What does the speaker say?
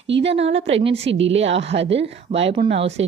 இதனால் pregnancy delay ஆகாது, பயப்படணும்னு அவசியம்.